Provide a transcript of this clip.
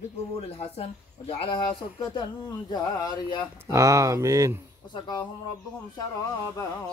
بقبول الحسن وجعلها صدقة جارية. آمين. وسقاهم ربهم شرابا.